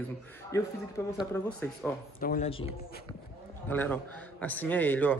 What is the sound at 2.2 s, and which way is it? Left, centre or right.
Speech, left.